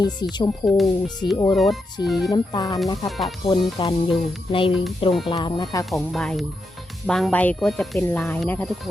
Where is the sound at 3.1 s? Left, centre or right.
Centre.